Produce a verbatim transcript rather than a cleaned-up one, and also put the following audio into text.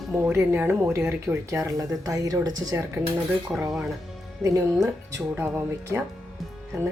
മോര് തന്നെയാണ് മോര് കറിക്ക് ഒഴിക്കാറുള്ളത്. തൈര് ഉടച്ച് ചേർക്കുന്നത് കുറവാണ്. ഇതിനൊന്ന് ചൂടാവാൻ വെക്കുക. എന്നിട്ട്.